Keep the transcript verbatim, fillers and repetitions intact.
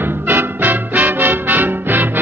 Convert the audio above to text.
(no speech)